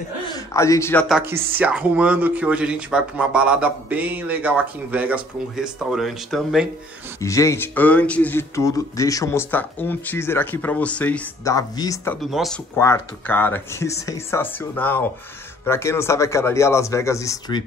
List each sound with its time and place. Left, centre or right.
0.5 s speech: centre